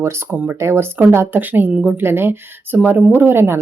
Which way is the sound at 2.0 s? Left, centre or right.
Right.